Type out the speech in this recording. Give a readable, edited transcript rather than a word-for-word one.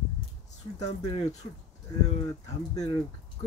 술, 담배를.